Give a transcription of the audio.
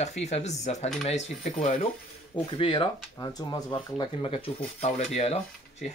خفيفة بزاف، هذه ما في يدك والو، وكبيره. ها أنتم تبارك الله كما كتشوفوا في الطاولة ديالها. شي.